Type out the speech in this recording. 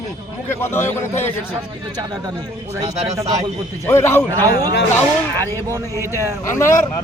মুখে কথা হয়ে ওখানে থেকে গেছে। কিন্তু চাঁদাটা নিয়ে ওরা স্ট্যান্ডটা দখল করতে চায়। ওই রাহুল, রাহুল আর এবং এটা আনার।